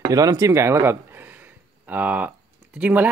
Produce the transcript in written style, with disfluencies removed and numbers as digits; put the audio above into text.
เดี๋ยวรอน้ำจิ้มกันแล้วก็ จริงๆมาละ